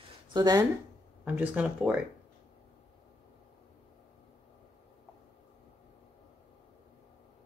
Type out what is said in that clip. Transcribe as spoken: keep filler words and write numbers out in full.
So then I'm just gonna pour it.